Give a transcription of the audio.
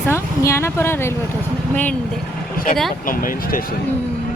Gnanapuram railway station main కదా, Visakhapatnam main station.